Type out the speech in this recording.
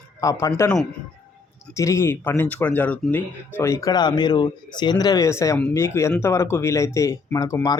ఆ పంటను తిరిగి పండించుకోవడం జరుగుతుంది. సో ఇక్కడ మీరు సేంద్రియ వ్యవసాయం మీకు ఎంతవరకు వీలైతే మనకు.